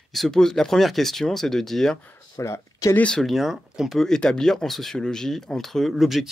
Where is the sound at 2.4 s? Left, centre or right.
Left.